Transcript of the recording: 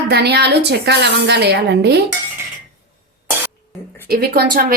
ధనియాలు, చెక్క, లవంగాలు వేయాలండి. ఇవి కొంచెం.